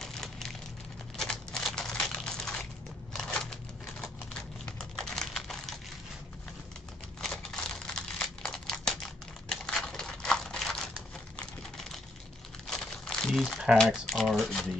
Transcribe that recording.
These packs are the